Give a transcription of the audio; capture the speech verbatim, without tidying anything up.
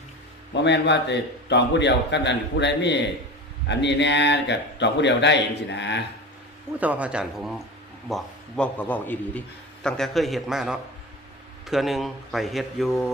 บ่แม่นว่าจะจองผู้เดียวกันนั้นผู้ใดมีอันนี้แน่ก็จองผู้เดียวได้จังซี่นะ อู้แต่ว่าพระอาจารย์ผมบอกเว้าก็เว้าอีหลีดิตั้งแต่เคยเฮ็ดมาเนาะ เทื่อหนึงไปเฮ็ดอยู่